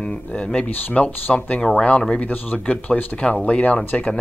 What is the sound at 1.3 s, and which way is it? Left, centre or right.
Speech, centre.